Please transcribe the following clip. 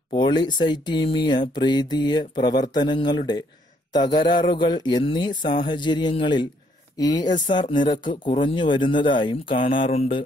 പോളിസൈറ്റീമിയ, പ്രീതിയ പ്രവർത്തനങ്ങളുടെ തകരാറുകൾ എന്നീ സാഹചര്യങ്ങളിൽ ESR നിരക്ക് കുറഞ്ഞു വരുന്നതായും കാണാറുണ്ട്.